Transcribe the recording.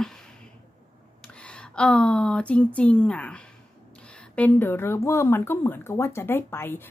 จริงๆอ่ะ เป็น The Lover มันก็เหมือนกับว่าจะได้ไป